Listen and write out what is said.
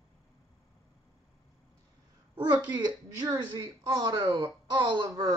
Rookie jersey auto, Oliver